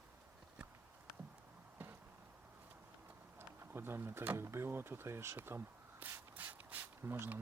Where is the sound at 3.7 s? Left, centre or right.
Right.